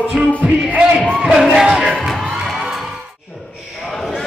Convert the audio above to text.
2PA connection. Church.